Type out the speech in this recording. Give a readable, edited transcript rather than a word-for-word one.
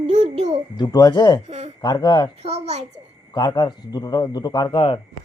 দুটো। দুটো আছে? কার কার? সব আছে। কার কার দুটো? দুটো কার কার?